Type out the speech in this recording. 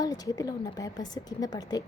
వాళ్ళ చేతిలో ఉన్న పేపర్స్ కింద పడతాయి.